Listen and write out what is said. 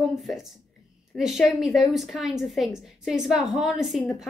Comfort. And they're showing me those kinds of things. So it's about harnessing the